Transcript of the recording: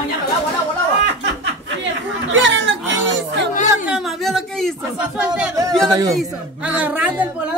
Mira lo que hizo, vio cama, vio lo que hizo. Vio lo que hizo. Agarrando el volado.